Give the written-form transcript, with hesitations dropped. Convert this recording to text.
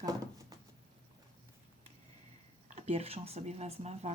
A pierwszą sobie wezmę.